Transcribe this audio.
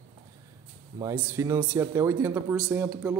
Mas financia até 80% pelo